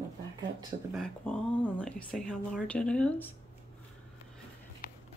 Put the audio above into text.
Back up to the back wall and let you see how large it is.